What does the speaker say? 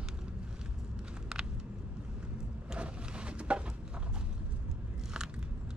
(no speech)